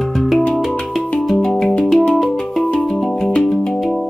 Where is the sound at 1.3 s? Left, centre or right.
Centre.